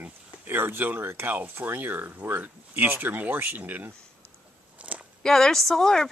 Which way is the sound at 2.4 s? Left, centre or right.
Right.